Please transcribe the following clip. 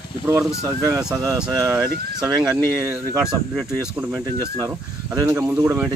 ఇప్పటి వరకు సవ్యంగా అన్ని రికార్డ్స్ అప్డేట్ చేసుకుంటూ మెయింటైన్ చేస్తున్నారు. అదేవిధంగా ముందు కూడా మెయింటైన్.